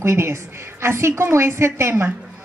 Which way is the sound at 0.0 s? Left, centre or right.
Right.